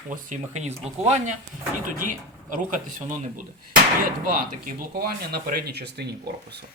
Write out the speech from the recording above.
Ось цей механізм блокування, і тоді рухатись воно не буде. Є два такі блокування на передній частині корпусу.